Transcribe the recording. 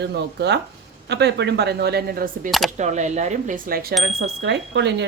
നോക്കുക. അപ്പോൾ എപ്പോഴും പറയുന്ന പോലെ എന്റെ റെസിപ്പീസ് ഇഷ്ടമുള്ള എല്ലാവരും please like, share and subscribe. അപ്പോൾ ഇനി.